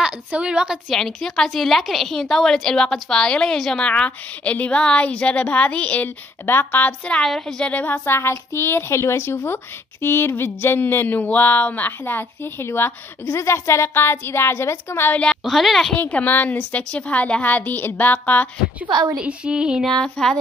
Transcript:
تسوي الوقت يعني كثير قصير، لكن الحين طولت الوقت. فيلا يا جماعة اللي بغى يجرب هذه الباقة بسرعة يروح يجربها، صراحة كثير حلوة، شوفوا كثير بتجنن، wow ما أحلاها، كثير حلوة. اكتبوا تحت تعليقات إذا عجبتكم أو لا. وخلونا الحين كمان نستكشفها لهذه الباقة. شوفوا أول إشي هنا في هذا.